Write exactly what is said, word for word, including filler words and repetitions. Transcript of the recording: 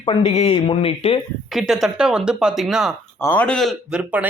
பண்டிகையை முன்னிட்டு கிட்டத்தட்ட வந்து பார்த்திங்கன்னா ஆடுகள் விற்பனை.